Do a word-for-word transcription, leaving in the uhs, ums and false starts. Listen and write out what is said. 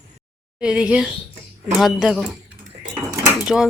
এদিকে ভাত দেখো, জল।